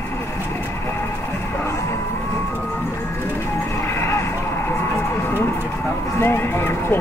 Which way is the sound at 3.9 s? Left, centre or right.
Left.